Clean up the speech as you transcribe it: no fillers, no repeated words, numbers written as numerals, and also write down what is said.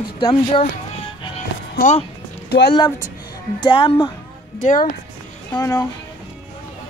Them there? Huh? Do I love them there? I don't know.